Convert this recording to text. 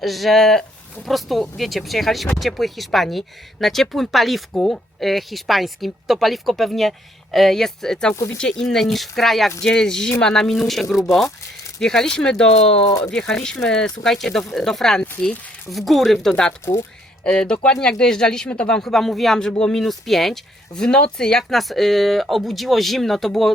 Że po prostu, wiecie, przyjechaliśmy z ciepłej Hiszpanii, na ciepłym paliwku hiszpańskim. To paliwko pewnie jest całkowicie inne niż w krajach, gdzie jest zima na minusie grubo. Wjechaliśmy, słuchajcie, do Francji, w góry w dodatku. Dokładnie jak dojeżdżaliśmy, to Wam chyba mówiłam, że było -5. W nocy, jak nas obudziło zimno, to było